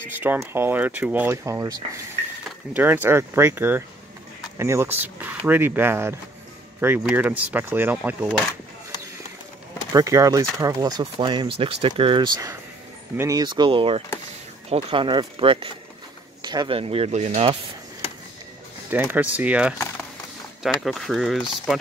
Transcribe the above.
Storm Hauler, two Wally Haulers, Endurance Eric Breaker, and he looks pretty bad. Very weird and speckly. I don't like the look. Brick Yardley's Carvel of Flames, Nick Stickers, Minis galore, Paul Conrev, Brick, Kevin, weirdly enough, Dan Garcia, Dinoco Cruz, bunch.